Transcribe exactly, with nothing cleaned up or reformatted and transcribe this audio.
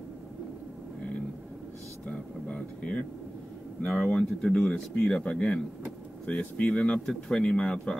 And stop about here. Now I wanted to do the speed up again. So you're speeding up to twenty miles per